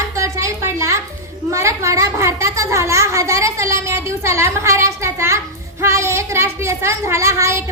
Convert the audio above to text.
तळशाही पडला, मराठवाडा भारताचा झाला. हजारो सलाम या दिवसाला महाराष्ट्राचा. हा एक राष्ट्रीय सण झाला, हा एक.